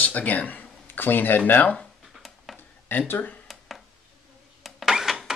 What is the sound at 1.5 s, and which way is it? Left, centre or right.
Speech, left.